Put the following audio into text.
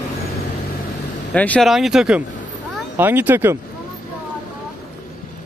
Gençler hangi takım? Hangi takım?